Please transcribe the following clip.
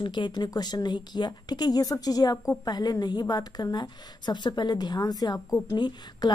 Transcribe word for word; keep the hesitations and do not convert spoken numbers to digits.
किया, इतने क्वेश्चन नहीं किया, ठीक है। ये सब चीज़ें आपको पहले नहीं बात करना है। सबसे पहले ध्यान से आपको अपनी क्लास।